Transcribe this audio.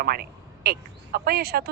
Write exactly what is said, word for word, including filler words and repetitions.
एक, अपयशातून.